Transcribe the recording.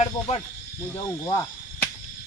પોપટ, હું જાઉં ઊંઘવા.